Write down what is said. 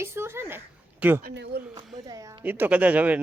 શું છે ને? કયો? અને ઓલું બધા. એ તો કદાચ હવે.